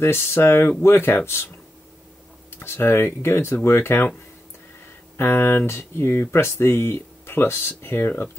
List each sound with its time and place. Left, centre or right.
0.0 s speech: left
2.5 s speech: left
5.1 s speech: left